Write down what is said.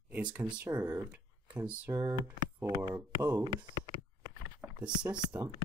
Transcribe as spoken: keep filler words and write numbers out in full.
is conserved, conserved for both the system.